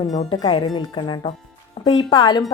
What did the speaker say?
മുന്നോട്ട് കയറി നിൽക്കണം കേട്ടോ. അപ്പോൾ ഈ പാലും